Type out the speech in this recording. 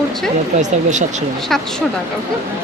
এটার প্রাইস থাকবে 700 টাকা। 700 টাকা, ওকে।